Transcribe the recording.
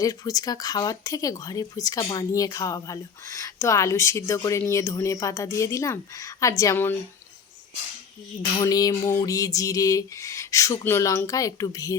ফুচকা খাওয়ার থেকে ঘরে ফুচকা বানিয়ে খাওয়া ভালো। তো আলু সিদ্ধ করে নিয়ে ধনে পাতা দিয়ে দিলাম, আর যেমন ধনে, মৌরি, জিরে, শুকনো লঙ্কা একটু ভেজে।